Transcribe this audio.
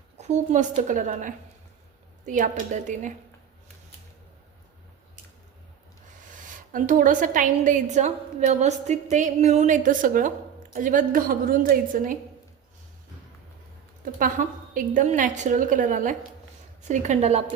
खूप मस्त कलर आला आहे या पद्धतीने. आणि थोडासा टाईम द्यायचा, व्यवस्थित ते मिळून येतं सगळं, अजिबात घाबरून जायचं नाही. तर पहा, एकदम नॅचरल कलर आला आहे श्रीखंडाला आपल्या.